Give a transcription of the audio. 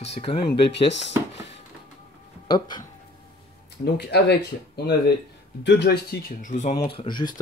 C'est quand même une belle pièce. Hop. Donc avec, on avait deux joysticks, je vous en montre juste